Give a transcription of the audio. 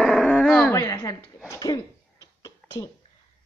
Oh, wait, I said.